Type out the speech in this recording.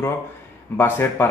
Va a ser para